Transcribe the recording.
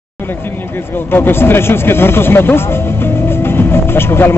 Lenktynininkais gal kokius trečius, ketvirtus metus. Aišku, galima.